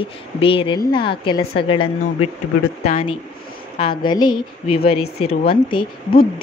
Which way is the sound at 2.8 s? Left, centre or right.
Left.